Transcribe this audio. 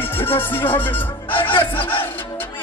You can see how me. Yes.